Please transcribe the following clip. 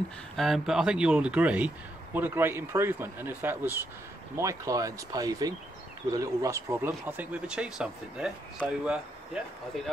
But I think you'll all agree, what a great improvement. And if that was my client's paving with a little rust problem, I think we've achieved something there. So yeah, I think that